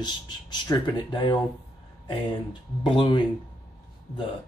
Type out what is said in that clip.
Just stripping it down and bluing the